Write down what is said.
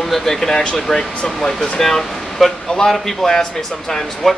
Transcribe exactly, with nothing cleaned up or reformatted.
That they can actually break something like this down. But a lot of people ask me sometimes, what